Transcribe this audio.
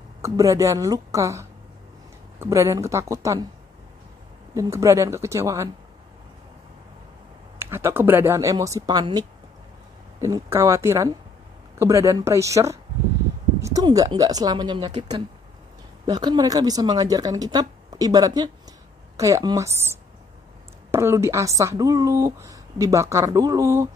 Keberadaan luka, keberadaan ketakutan, dan keberadaan kekecewaan, atau keberadaan emosi panik dan kekhawatiran, keberadaan pressure, itu nggak selamanya menyakitkan. Bahkan mereka bisa mengajarkan kita ibaratnya kayak emas, perlu diasah dulu, dibakar dulu.